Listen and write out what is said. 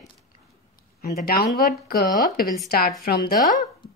And the downward curve, we will start from the